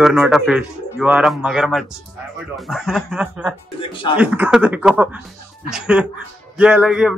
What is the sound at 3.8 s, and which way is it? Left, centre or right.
Speech, centre.